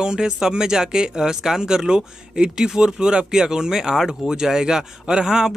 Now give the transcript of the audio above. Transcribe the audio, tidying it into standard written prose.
है सब में जाके स्कैन कर लो, 84 फ्लोर आपके अकाउंट में ऐड हो जाएगा। और हाँ, आप